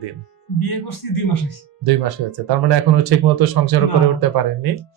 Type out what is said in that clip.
বিয়ে করছি 2 মাস হয়েছে। 2 মাস হয়েছে, তার মানে এখনো ঠিক মতো সংসারও করে উঠতে পারেননি।